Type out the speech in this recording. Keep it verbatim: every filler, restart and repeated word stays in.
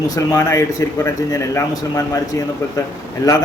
മുസൽമാനായിട്ട് ശരിക്കും പറഞ്ഞു കഴിഞ്ഞാൽ എല്ലാ മുസൽമാന്മാരും ചെയ്യുന്ന പോലത്തെ എല്ലാ.